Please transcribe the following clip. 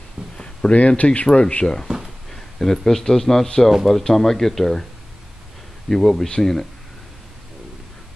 For the Antiques Roadshow. And if this does not sell by the time I get there, you will be seeing it.